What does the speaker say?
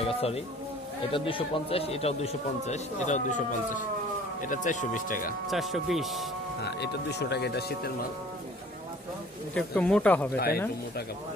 Sorry, এটা 250, এটাও 250, এটাও 250, এটা 420 টাকা। 420। হ্যাঁ, এটা 200 টাকা, এটা শীতের মাল। এটা একটু মোটা হবে, তাই না? একটু মোটা কাপড়।